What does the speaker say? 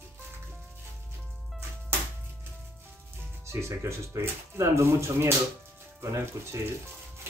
Sí, sé que os estoy dando mucho miedo con el cuchillo.